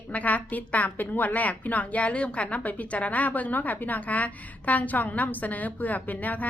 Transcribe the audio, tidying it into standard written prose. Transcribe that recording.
นะคะ ติดตามเป็นงวดแรกพี่น้องอย่าลืมค่ะนำไปพิจารณาเบิ่งเนาะค่ะพี่น้องคะทางช่องนำเสนอเพื่อเป็นแนวทาง